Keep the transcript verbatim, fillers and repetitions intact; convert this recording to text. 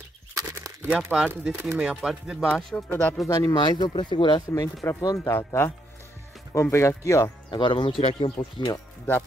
E a parte de cima e a parte de baixo para dar para os animais ou para segurar a semente para plantar, tá? Vamos pegar aqui, ó. Agora vamos tirar aqui um pouquinho da